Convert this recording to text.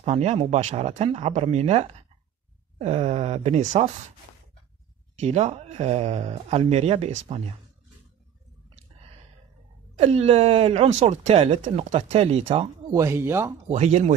إسبانيا مباشرة عبر ميناء بني صاف إلى ألميريا بإسبانيا. العنصر الثالث، النقطة الثالثة، وهي.